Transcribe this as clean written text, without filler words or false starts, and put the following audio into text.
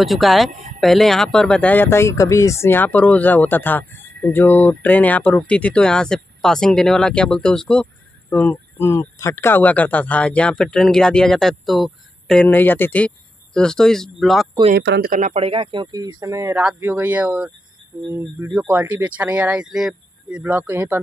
हो चुका है। पहले यहाँ पर बताया जाता है कि कभी इस यहाँ पर वो होता था, जो ट्रेन यहाँ पर रुकती थी तो यहाँ से पासिंग देने वाला क्या बोलते हैं उसको, फटका हुआ करता था, जहाँ पे ट्रेन गिरा दिया जाता है तो ट्रेन नहीं जाती थी। तो दोस्तों इस ब्लॉग को यहीं पर अंत करना पड़ेगा क्योंकि इस समय रात भी हो गई है और वीडियो क्वालिटी भी अच्छा नहीं आ रहा है, इसलिए इस ब्लॉग को यहीं पर।